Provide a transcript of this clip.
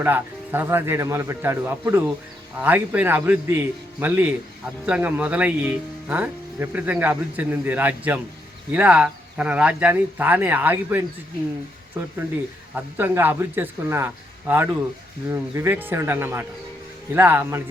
కూడా సరఫరా చేయడం మొదలుపెట్టాడు. అప్పుడు ఆగిపోయిన అభివృద్ధి మళ్ళీ అద్భుతంగా మొదలయ్యి విపరీతంగా అభివృద్ధి చెందింది రాజ్యం. ఇలా తన రాజ్యాన్ని తానే ఆగిపోయిన చోటు నుండి అద్భుతంగా అభివృద్ధి చేసుకున్న వాడు వివేకసేనుడు అన్నమాట. ఇలా మన.